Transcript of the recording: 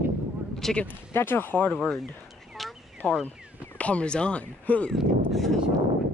Chicken. That's a hard word. Parm. Parmesan.